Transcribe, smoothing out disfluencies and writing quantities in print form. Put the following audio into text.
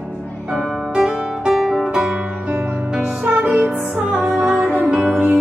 Sciavizza d'amuri.